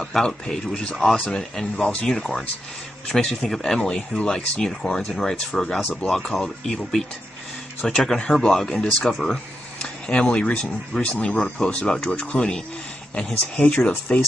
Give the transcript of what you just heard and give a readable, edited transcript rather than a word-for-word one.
About page, which is awesome and involves unicorns, which makes me think of Emily, who likes unicorns and writes for a gossip blog called Evil Beat. So I check on her blog and discover Emily recently wrote a post about George Clooney and his hatred of face.